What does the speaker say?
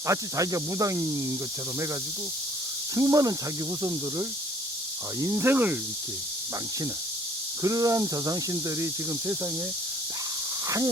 마치 자기가 무당인 것처럼 해가지고 수많은 자기 후손들을 인생을 이렇게 망치는 그러한 조상신들이 지금 세상에 많이.